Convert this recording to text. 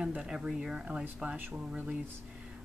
That every year LASplash will release